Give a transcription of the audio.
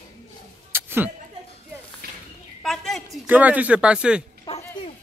Que va-t-il se passer?